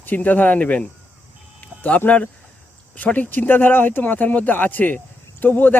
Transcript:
চিন্তাধারা নেবেন। তো আপনার সঠিক চিন্তাধারা হয়তো মাথার মধ্যে আছে, তবুও।